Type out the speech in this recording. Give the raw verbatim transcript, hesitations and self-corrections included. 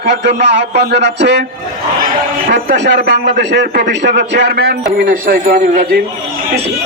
রাখার জন্য আহ্বান জানাচ্ছে প্রত্যাশার বাংলাদেশের প্রতিষ্ঠাতা চেয়ারম্যান। মিনাশ শাইতানির রাজিম।